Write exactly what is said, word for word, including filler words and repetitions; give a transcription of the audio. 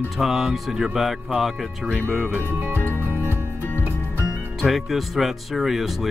Tongs in your back pocket to remove it. Take this threat seriously.